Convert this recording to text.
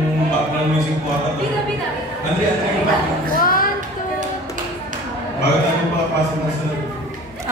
Background music po ata to. Bida, bida. Andre, Andre, One, two, three. Bago tayo magpapasok na sunod.